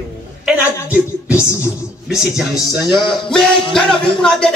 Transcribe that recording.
É ná ɖe bǐ sín yě wú. Mi se din a? Le Seigneur. Mɛ e gbɛ́ ɖɔ mì kún ná ɖe